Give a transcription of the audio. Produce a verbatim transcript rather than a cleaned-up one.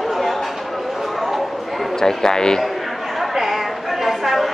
Trái cây.